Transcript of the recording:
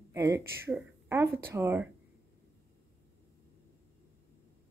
Edit your avatar.